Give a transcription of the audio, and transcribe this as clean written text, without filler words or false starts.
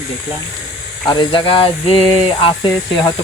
দেখলাম। আর এই জায়গায় যে আছে সে হয়তো।